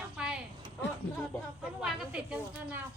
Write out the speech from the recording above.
ไป เพราะเมื่อวานก็ติดกันจนเอา